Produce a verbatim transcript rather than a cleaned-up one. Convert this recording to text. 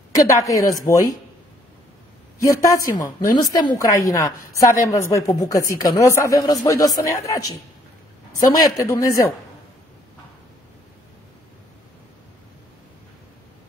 Că dacă e război, iertați-mă, noi nu suntem Ucraina să avem război pe bucățică, noi o să avem război de o să ne ia dracii. Să mă ierte Dumnezeu.